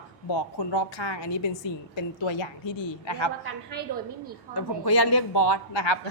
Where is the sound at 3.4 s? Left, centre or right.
Centre.